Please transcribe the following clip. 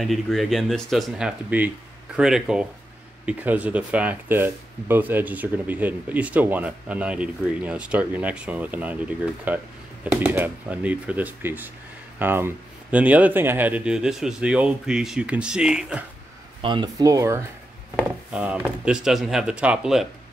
90 degree. Again, this doesn't have to be critical because of the fact that both edges are going to be hidden, but you still want a 90 degree, you know, start your next one with a 90 degree cut if you have a need for this piece. Then the other thing I had to do, this was the old piece you can see on the floor. This doesn't have the top lip.